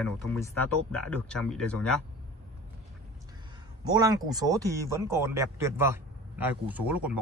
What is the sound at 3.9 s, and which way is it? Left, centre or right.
Speech, centre.